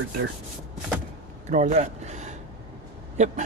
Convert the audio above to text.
Right there. Ignore that. Yep.